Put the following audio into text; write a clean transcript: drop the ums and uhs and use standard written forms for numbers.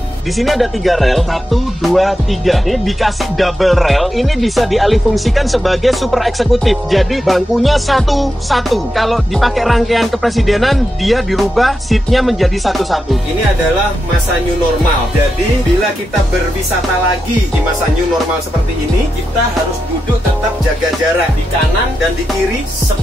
Di sini ada 3 rel, 1, 2, 3. Ini dikasih double rel, ini bisa dialihfungsikan sebagai super eksekutif. Jadi bangkunya satu-satu. Kalau dipakai rangkaian kepresidenan, dia dirubah seatnya menjadi satu-satu. Ini adalah masa new normal. Jadi bila kita berwisata lagi di masa new normal seperti ini, kita harus duduk tetap jaga jarak di kanan dan di kiri.